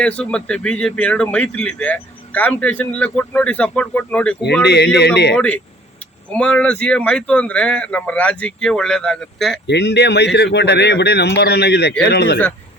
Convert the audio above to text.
ಮತ್ತೆ ಬಿಜೆಪಿ ಎರಡು ಮೈತ್ರಿಲಿದೆ. ಕಾಂಪಿಟೇಷನ್ ಎಲ್ಲ ಕೊಟ್ಟು ನೋಡಿ, ಸಪೋರ್ಟ್ ಕೊಟ್ಟು ನೋಡಿ. ಕುಮಾರಣ್ಣ CM NDA, NDA. ನೋಡಿ, ಕುಮಾರಣ್ಣ ಸಿಎಂ ಆಯ್ತು ಅಂದ್ರೆ ನಮ್ಮ ರಾಜ್ಯಕ್ಕೆ ಒಳ್ಳೇದಾಗುತ್ತೆ. NDA ಮೈತ್ರಿಕೂಟ ರೀ ಬಿಡಿ, ನಂಬರ್ 1 ಆಗಿದೆ ಕೇರಳದಲ್ಲಿ. ಸರ್.